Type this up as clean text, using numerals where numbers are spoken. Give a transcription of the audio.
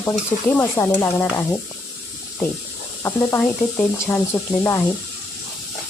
आपण सुके मसाले लागणार आहेत ते. आपलं पहा, इथे तेल छान सुटलेलं आहे.